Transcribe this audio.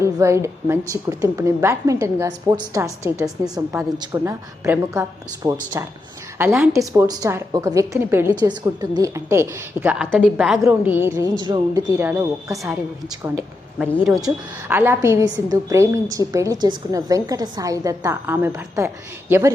Wide మంచి గుర్తింపుని, బ్యాడ్మింటన్గా sports star స్టేటస్ని సంపాదించుకున్న ప్రముఖ స్పోర్ట్స్ స్టార్. అలాంటి స్పోర్ట్స్ స్టార్ ఒక వ్యక్తిని పెళ్లి చేసుకుంటుంది అంటే ఇక అతడి బ్యాక్గ్రౌండ్ ఏ రేంజ్లో ఉండి తీరాలో ఒక్కసారి ఊహించుకోండి. మరి ఈరోజు అలా పివి సింధు ప్రేమించి పెళ్లి చేసుకున్న వెంకట సాయి దత్త, ఆమె భర్త ఎవరు?